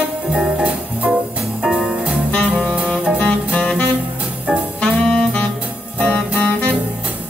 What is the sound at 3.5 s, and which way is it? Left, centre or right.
Music, left.